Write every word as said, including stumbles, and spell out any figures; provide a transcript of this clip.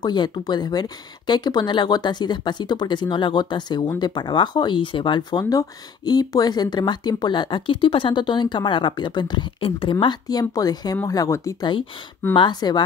Ya tú puedes ver que hay que poner la gota así despacito porque si no la gota se hunde para abajo y se va al fondo. Y pues entre más tiempo, la... aquí estoy pasando todo en cámara rápida, pero entre, entre más tiempo dejemos la gotita ahí, más se va.